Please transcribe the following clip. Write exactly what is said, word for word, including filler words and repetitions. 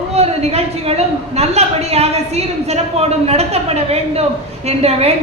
ஒவ்வொரு நிகழ்ச்சிகளும் நல்லபடியாக சீரும் சிறப்போடும் நடத்தப்பட வேண்டும் என்ற வேண்டும்.